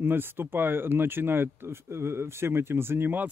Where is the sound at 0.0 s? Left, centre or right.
Right.